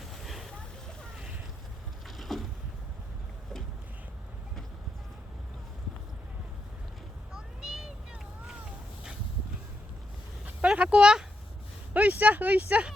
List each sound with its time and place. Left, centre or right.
0.0 s vehicle: centre
2.0 s boat: centre
7.3 s meow: centre
10.4 s a sound: centre
11.9 s speech: right